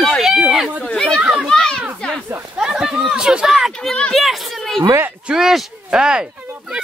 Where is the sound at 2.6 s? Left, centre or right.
Centre.